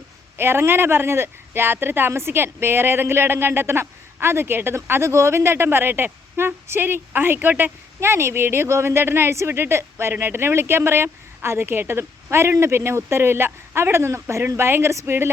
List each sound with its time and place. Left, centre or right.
0.3 s speech: right